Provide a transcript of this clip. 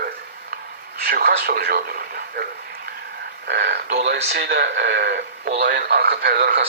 Suikast sonucu öldürüldü. Evet. Dolayısıyla olayın arka perde arkası.